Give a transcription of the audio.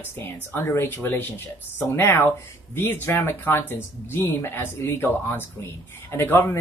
Stands, underage relationships. So now, these drama contents deemed as illegal on screen, and the government